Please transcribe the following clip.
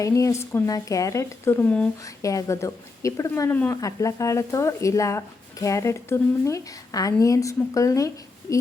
పైన వేసుకున్న క్యారెట్ తురుము ఏగదు. ఇప్పుడు మనము అట్లకాడతో ఇలా క్యారెట్ తురుముని, ఆనియన్స్ ముక్కల్ని.